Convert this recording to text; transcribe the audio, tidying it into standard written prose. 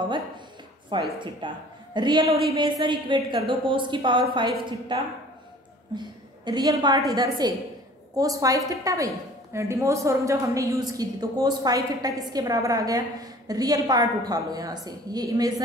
Power 5 theta. Real और imaginary equate कर दो, कोस की power 5 theta, real part इधर से कोस 5 थीटा भाई, डिमोस थ्योरम जब हमने यूज की थी तो कोस 5 थीटा किसके बराबर आ गया, रियल पार्ट उठा लो यहाँ से, ये इमेजनरी।